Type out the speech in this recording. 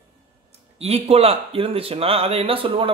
ஈக்குவலாக இருந்துச்சுன்னா அதை என்ன சொல்லுவோம்?